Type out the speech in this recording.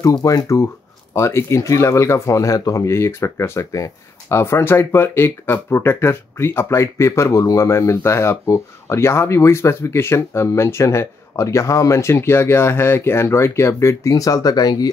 2.2 और एक entry level का फ़ोन है तो हम यही एक्सपेक्ट कर सकते हैं। फ्रंट साइड पर एक protector pre applied paper बोलूँगा मैं, मिलता है आपको। और यहाँ भी वही स्पेसिफिकेशन मेंशन है और यहाँ मेंशन किया गया है कि एंड्रॉयड के अपडेट 3 साल तक आएंगी।